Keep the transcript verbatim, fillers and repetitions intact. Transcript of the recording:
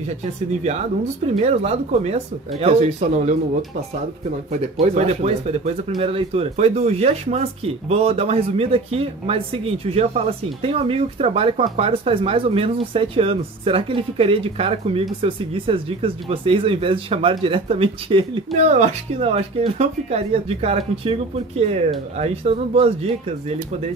Já tinha sido enviado, um dos primeiros lá do começo. É que a gente só não leu no outro passado, porque não foi depois, eu acho, né? Foi depois, foi depois da primeira leitura. Foi do Jean Schmansky. Vou dar uma resumida aqui, mas é o seguinte, o Jean fala assim: tem um amigo que trabalha com aquários faz mais ou menos uns sete anos. Será que ele ficaria de cara comigo se eu seguisse as dicas de vocês ao invés de chamar diretamente ele? Não, eu acho que não. Acho que ele não ficaria de cara contigo, porque a gente tá dando boas dicas e ele poderia